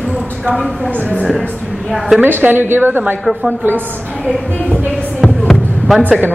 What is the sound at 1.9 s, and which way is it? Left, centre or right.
Speech, centre.